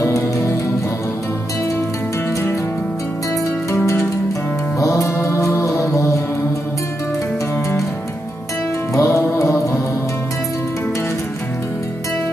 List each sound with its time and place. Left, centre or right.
4.7 s music: left
8.9 s music: left